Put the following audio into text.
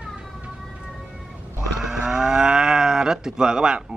Wow, rất tuyệt vời các bạn.